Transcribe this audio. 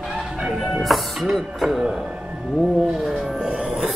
はい、スープ。おー。